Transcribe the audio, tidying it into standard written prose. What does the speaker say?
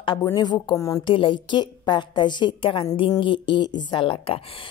Abonnez-vous, commentez, likez, partagez, kaka ndenge ezalaka.